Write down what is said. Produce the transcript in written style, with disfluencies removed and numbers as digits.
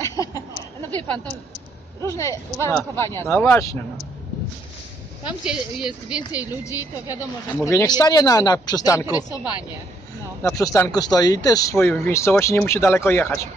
No wie pan, to różne uwarunkowania. No właśnie. No. Tam, gdzie jest więcej ludzi, to wiadomo, że Mówię, niech stanie na przystanku. Zainteresowanie. No. Na przystanku stoi i też w swojej miejscowości nie musi daleko jechać.